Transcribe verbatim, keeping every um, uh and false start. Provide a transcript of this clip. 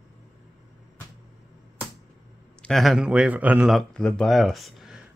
And we've unlocked the BIOS.